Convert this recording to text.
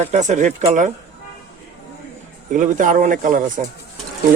একটা আছে red colour, এগুলোর ভিতরে আরো অনেক কালার আছে।